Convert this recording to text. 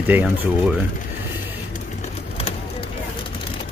Idee en zo.